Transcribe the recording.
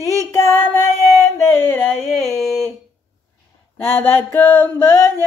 Tika nayembela ye na bakombo.